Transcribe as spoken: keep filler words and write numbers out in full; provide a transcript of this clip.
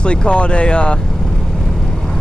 Called a uh,